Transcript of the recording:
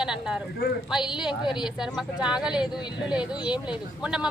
అని అన్నారు. మా ఇల్లు ఎంక్వైరీ చేశారు. మాకు జాగా లేదు, ఇల్లు లేదు, ఏం లేదు. మొన్న మా